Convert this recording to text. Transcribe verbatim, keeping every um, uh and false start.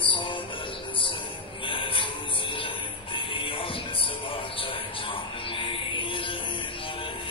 सौ दर्द से महफूज रहे तेरी आन सदा, चाहे जान मेरी ये रहे न रहे।